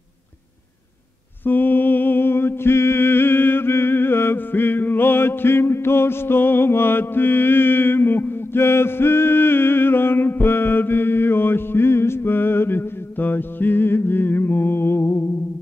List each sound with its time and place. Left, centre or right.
1.4 s mantra: left